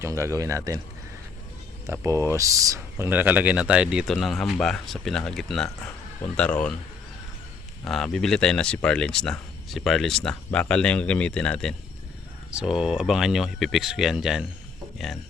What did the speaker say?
Yung gagawin natin. Tapos pag nakalagay na tayo dito ng hamba sa pinakagitna, punta roon, bibili tayo na si purlins na. Si purlins na. Bakal na yung gagamitin natin. So abangan nyo, ipipix ko yan dyan. Yan.